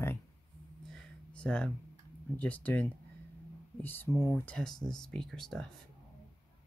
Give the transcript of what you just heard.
Okay, so I'm just doing a small test of the speaker stuff.